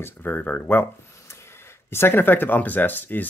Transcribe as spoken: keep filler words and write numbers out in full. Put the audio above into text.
Very, very well. The second effect of Unpossessed is